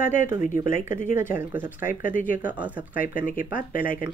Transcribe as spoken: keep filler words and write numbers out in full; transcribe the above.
आ जाए तो वीडियो को लाइक कर दीजिएगा, चैनल को सब्सक्राइब कर दीजिएगा और सब्सक्राइब करने के बाद बेल आइकन।